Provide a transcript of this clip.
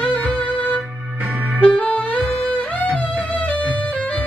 (no speech)